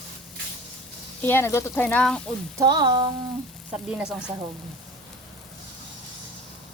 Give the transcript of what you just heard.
Ayan, nagluto tayo ng udtong. Sardinas ang sahog.